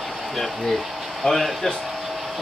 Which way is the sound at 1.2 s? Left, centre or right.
Left.